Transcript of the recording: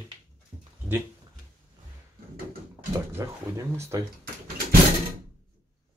Иди. Так, заходим и стой.